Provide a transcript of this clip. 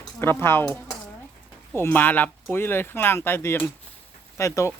กระเพรา โอ้หมาหลับปุ๋ยเลยข้างล่างใต้เตียง ใต้โต๊ะ